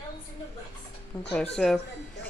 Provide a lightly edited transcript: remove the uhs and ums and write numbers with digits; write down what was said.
Okay, so.